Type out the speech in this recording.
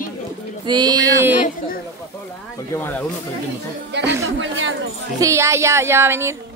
Sí. ¿Por qué vamos a dar uno? Sí, ya va a venir.